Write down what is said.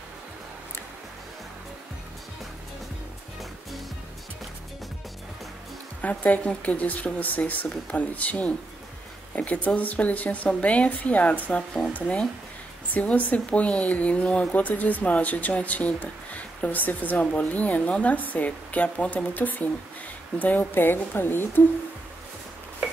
A técnica que eu disse pra vocês sobre o palitinho é porque todos os palitinhos são bem afiados na ponta, né? Se você põe ele numa gota de esmalte ou de uma tinta pra você fazer uma bolinha, não dá certo, porque a ponta é muito fina. Então eu pego o palito.